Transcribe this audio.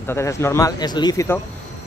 Entonces es normal, es lícito.